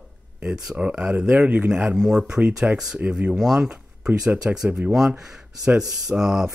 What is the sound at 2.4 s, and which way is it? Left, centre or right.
Speech, right.